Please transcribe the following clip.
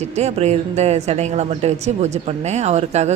அப்புறம் இருந்த சிலைங்களை மட்டும் வச்சு பூஜை பண்ணேன். அவருக்காக.